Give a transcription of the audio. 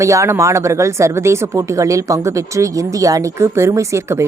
திறமையான மாணவர்கள் சர்வதேச போட்டிகளில் பங்கு பெற்று இந்திய அணிக்கு பெருமை சேர்க்க வேண்டும்.